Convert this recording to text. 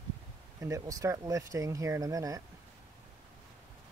And it will start lifting here in a minute.